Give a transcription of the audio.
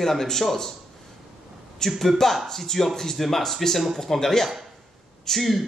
La même chose. Tu peux pas, si tu es en prise de masse, spécialement pour ton derrière, tu